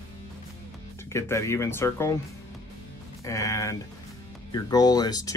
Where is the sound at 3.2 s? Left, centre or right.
Centre.